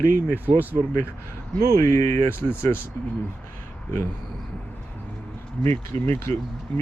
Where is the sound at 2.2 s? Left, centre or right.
Left.